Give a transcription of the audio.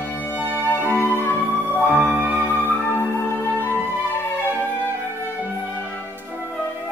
(no speech)